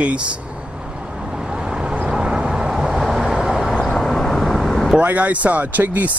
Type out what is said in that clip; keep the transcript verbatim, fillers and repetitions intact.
Case. Alright guys, uh, check this.